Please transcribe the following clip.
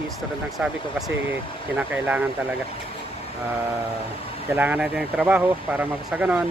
Tulad ng sabi ko kasi kinakailangan talaga. Kailangan natin ng trabaho para sa ganon.